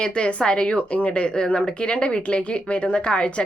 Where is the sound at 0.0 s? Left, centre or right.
Left.